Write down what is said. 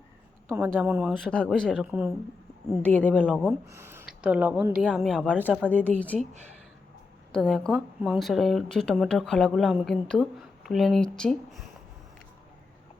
তোমার যেমন মাংস থাকবে সেরকম দিয়ে দেবে লবণ। তো লবণ দিয়ে আমি আবারও চাপা দিয়ে দিয়েছি। তো দেখো মাংসের যে টমেটোর খোলাগুলো আমি কিন্তু তুলে নিচ্ছি।